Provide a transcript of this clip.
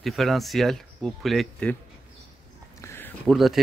Diferansiyel, bu plate'ti. Burada tek